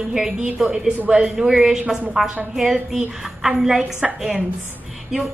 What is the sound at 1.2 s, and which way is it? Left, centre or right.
A woman's voice, centre.